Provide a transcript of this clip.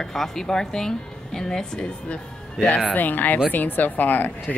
Coffee bar thing, and this is the best thing I've seen so far. Check